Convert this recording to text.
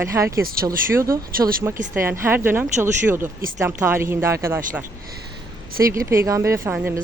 Herkes çalışıyordu. Çalışmak isteyen her dönem çalışıyordu İslam tarihinde arkadaşlar. Sevgili Peygamber Efendimiz.